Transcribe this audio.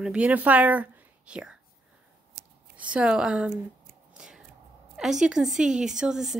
Want to be in a fire here. So, as you can see, he still doesn't